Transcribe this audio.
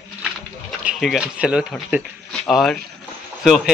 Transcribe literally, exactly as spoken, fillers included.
ठीक है चलो थोड़ी देर और। सो।